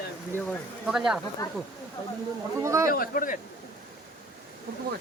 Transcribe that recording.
પકડ જા, પકડ. પકડ.